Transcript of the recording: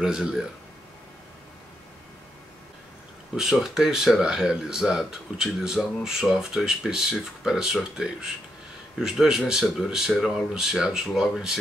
Brasileiro. O sorteio será realizado utilizando um software específico para sorteios, e os dois vencedores serão anunciados logo em seguida.